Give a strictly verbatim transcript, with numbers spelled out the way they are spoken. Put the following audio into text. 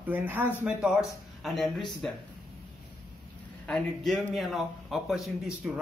To enhance my thoughts and enrich them. And it gave me an opportunities to.